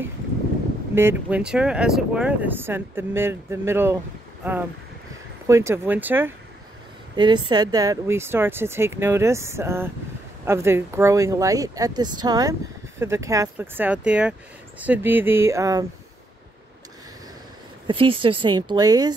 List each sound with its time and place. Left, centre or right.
0.9 s speech: centre
5.5 s speech: centre
7.2 s speech: centre
17.8 s speech: right